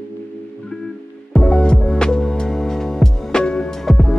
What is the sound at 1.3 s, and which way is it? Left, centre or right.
Music, centre.